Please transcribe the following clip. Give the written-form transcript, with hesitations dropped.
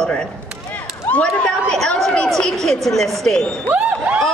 What about the LGBT kids in this state?